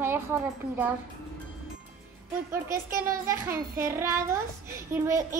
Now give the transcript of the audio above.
Me deja respirar. Pues porque es que nos deja encerrados y luego.